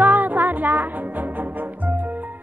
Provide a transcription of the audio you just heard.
Parla.